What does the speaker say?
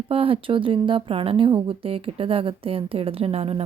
ದೀಪ ಹಚ್ಚೋದ್ರಿಂದ ಪ್ರಾಣನೇ ಹೋಗುತ್ತೆ, ಕೆಟ್ಟದಾಗುತ್ತೆ ಅಂತ ಹೇಳಿದ್ರೆ ನಾನು.